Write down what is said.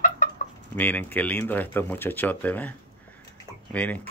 Miren qué lindos estos muchachotes, ¿ven? Miren.